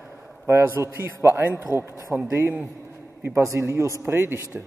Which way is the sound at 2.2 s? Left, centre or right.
Right.